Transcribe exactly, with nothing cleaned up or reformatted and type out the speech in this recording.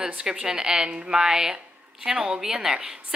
The description, and my channel will be in there. So